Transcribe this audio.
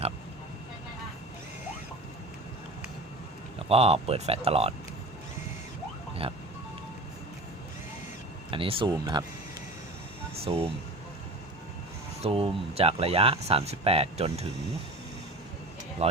ครับ แล้วก็เปิดแฟลชตลอด นะครับ อันนี้ซูมนะครับ ซูมจากระยะ 38 จนถึง